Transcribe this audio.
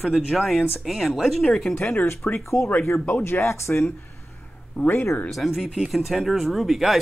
For the Giants, and Legendary Contenders, pretty cool right here. Bo Jackson, Raiders, MVP Contenders, Ruby. Guys,